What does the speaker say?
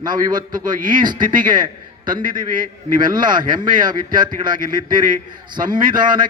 ನಾವು ಇವತ್ತು ಈ ಸ್ಥಿತಿಗೆ ತಂದಿದ್ದೀವಿ. ನೀವೆಲ್ಲ ಹೆಮ್ಮೆಯ ವಿದ್ಯಾರ್ಥಿಗಳಾಗಿ ಇಲ್ಲಿದ್ದೀರಿ. ಸಂವಿಧಾನ.